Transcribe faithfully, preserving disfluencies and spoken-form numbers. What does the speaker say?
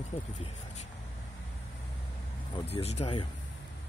Samochodów jechać. Odjeżdżają.